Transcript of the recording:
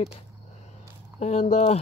And